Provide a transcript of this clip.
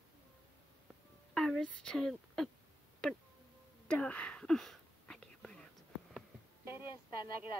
Aristotle. I can't pronounce.